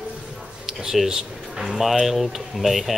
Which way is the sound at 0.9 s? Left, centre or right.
Centre.